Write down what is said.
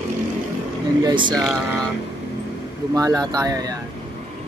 Yan guys, gumala tayo yan.